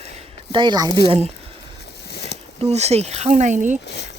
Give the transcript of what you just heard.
ได้หลายเดือน ดูสิข้างในนี้